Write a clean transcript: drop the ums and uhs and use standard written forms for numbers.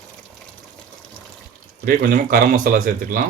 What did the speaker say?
அப்படியே கொஞ்சமாக கரம் மசாலா சேர்த்துக்கலாம்.